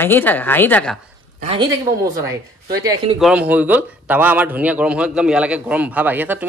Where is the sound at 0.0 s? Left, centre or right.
Centre.